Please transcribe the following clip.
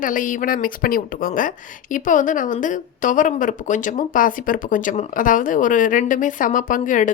நல்லா ஈவனாக மிக்ஸ் பண்ணி விட்டுக்கோங்க. இப்போ வந்து நான் வந்து துவரம் பருப்பு கொஞ்சமும் பாசிப்பருப்பு கொஞ்சமும், அதாவது ஒரு ரெண்டுமே சம பங்கு.